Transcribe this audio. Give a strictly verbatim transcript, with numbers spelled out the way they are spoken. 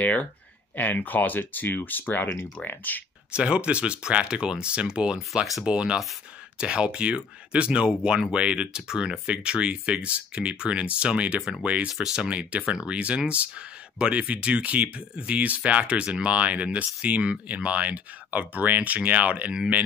There and cause it to sprout a new branch. So I hope this was practical and simple and flexible enough to help you. There's no one way to, to prune a fig tree. Figs can be pruned in so many different ways for so many different reasons. But if you do keep these factors in mind and this theme in mind of branching out and many